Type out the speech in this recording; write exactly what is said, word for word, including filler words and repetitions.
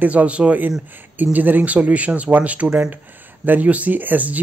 Is also in engineering solutions, one student. Then you see S G.